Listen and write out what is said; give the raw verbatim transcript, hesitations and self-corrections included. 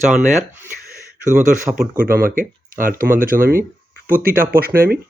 চাওয়ার নাই আর, শুধুমাত্র সাপোর্ট করবে আমাকে। আর তোমাদের জন্য আমি প্রতিটা প্রশ্নে আমি।